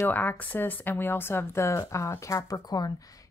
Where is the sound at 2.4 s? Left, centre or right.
Left.